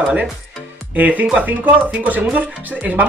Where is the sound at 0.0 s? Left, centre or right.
Right.